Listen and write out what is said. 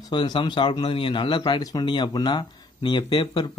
So இந்த some solve பண்ணது நீங்கள் நல்லா ப்ராக்டிஸ் பண்ணீங்க அப்படின்னா நீங்கள் பேப்பர்.